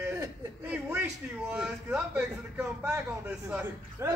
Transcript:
He wished he was, because I'm fixing to come back on this sucker.